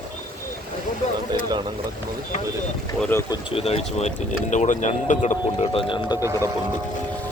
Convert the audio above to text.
ഇതിലാണ് കിടക്കുന്നത്. അവർ ഓരോ കൊഞ്ചു ഇതഴിച്ച് മാറ്റി. ഇതിന്റെ കൂടെ ഞണ്ടും കിടപ്പുണ്ട് കേട്ടോ, ഞണ്ടൊക്കെ കിടപ്പുണ്ട്.